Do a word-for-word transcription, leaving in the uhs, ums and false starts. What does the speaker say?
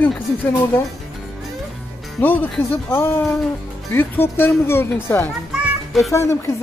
Kızım sen orada? Ne oldu kızım? Aa, büyük topları mı gördün sen? Efendim kızım.